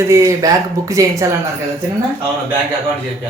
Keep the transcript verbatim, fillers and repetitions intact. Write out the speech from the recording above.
ఇది bank book చేయించాలన్నారు కదా చిన్న? అవును, బ్యాంక్ అకౌంట్ చెప్పాను.